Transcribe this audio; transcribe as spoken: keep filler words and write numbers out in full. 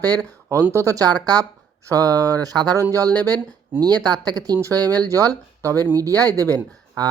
অন্তত চার কাপ সাধারণ জল নেবেন, নিয়ে তার থেকে তিনশো এমএল জল টবের মিডিয়ায় দেবেন।